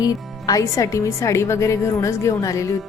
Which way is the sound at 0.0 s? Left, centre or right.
Left.